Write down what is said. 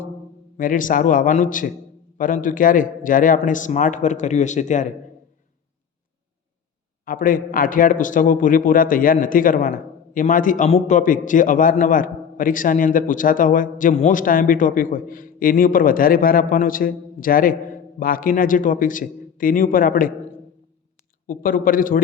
Merit સારું આવવાનું જ છે, પરંતુ ક્યારે? જ્યારે આપણે સ્માર્ટ વર્ક કર્યું હશે ત્યારે. આપણે આઠે આઠ પુસ્તકો પૂરેપૂરા તૈયાર નથી કરવાના. એમાંથી અમુક ટોપિક જે અવારનવાર પરીક્ષાની અંદર પૂછાતા હોય, જે most IMP topic હોય, એની ઉપર વધારે ભાર આપવાનો છે, જ્યારે બાકીના જે ટોપિક છે તેની ઉપર આપણે ઉપર ઉપરથી થોડી.